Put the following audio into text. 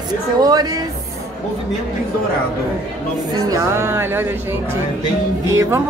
Cores. Movimento em dourado. Sim, olha, gente. E vamos.